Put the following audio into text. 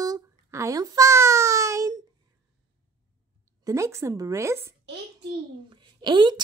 I am fine. The next number is 18. 18.